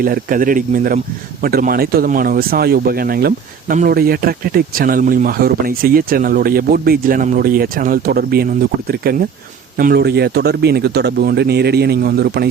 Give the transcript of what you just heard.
கதிரடி மிந்திரம் மற்றும் அனைத்து விதமான விவசாய உபகரணங்களும் நம்மளுடைய Tractor Tech channel மூலியமாக விற்பனை செய்ய சேனலுடைய போர்ட் பேஜில் நம்மளுடைய சேனல் தொடர்பு எண் வந்து கொடுத்துருக்காங்க. நம்மளுடைய தொடர்பு எனக்கு தொடர்பு கொண்டு நேரடியாக நீங்கள் வந்து விற்பனை.